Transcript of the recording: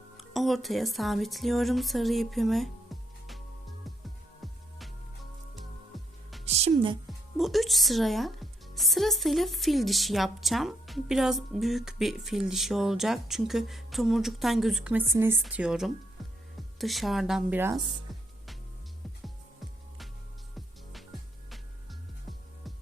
Ortaya sabitliyorum sarı ipimi. Şimdi bu 3 sıraya sırasıyla fil dişi yapacağım. Biraz büyük bir fil dişi olacak. Çünkü tomurcuktan gözükmesini istiyorum. Dışarıdan biraz.